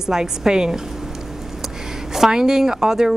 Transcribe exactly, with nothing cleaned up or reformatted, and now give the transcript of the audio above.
Like Spain. Finding other